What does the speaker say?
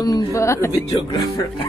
Videographer.